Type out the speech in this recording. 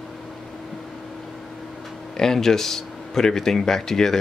And just put everything back together.